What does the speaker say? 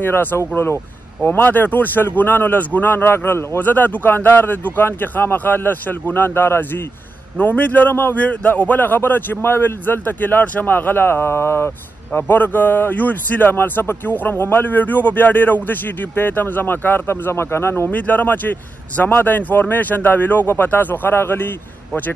راسه وکړلو او ما ته ټول 20 ګونانو 10 ګونان راکړل. او زه دا دکاندار د دکان کې خامخا 10 20 ګونان دا راځي. نو امید لرم دا او بله خبره چې ما ویل دلته کې لاړ شم هغه له برګ UFC له مالسه پکې وخورم، خو مال ویډیو به بیا ډېره اوږده شي، ډیوټۍ ته هم ځمه، کار ته هم ځمه که نه. نو امید لرم چې زما د انفارمیشن دا ویلوګ به په تاسو ښه راغلي او چې.